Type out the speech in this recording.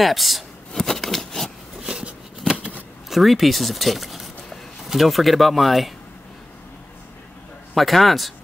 Snaps. 3 pieces of tape. And don't forget about my cons.